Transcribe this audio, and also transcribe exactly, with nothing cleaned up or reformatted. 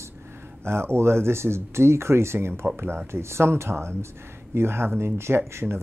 Uh, although this is decreasing in popularity, sometimes you have an injection of